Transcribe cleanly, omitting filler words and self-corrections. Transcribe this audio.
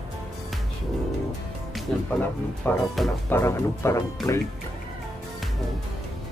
So, yan pala, parang ano, parang plate. Oh.